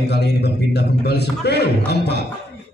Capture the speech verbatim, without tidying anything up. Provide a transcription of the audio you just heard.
Kali ini berpindah kembali sepuluh empat.